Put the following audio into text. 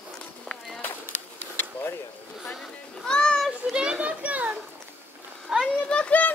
Var ya. Aa, şuraya bakın. Anne bakın.